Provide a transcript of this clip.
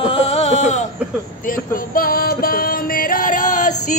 देखो बाबा मेरा राशि।